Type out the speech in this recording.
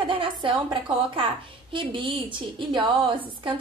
Encadernação para colocar rebite, ilhoses, canto.